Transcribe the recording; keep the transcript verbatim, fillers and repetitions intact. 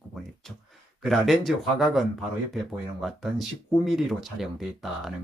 구분이 있죠. 그러나 렌즈 화각은 바로 옆에 보이는 것 같은 십구 밀리미터로 촬영되어 있다는.